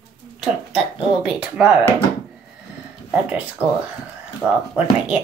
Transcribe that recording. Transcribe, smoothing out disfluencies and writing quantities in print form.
That will be tomorrow after school. Well, when my aunt.